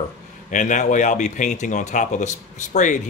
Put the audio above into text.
And that way I'll be painting on top of the spray adhesive.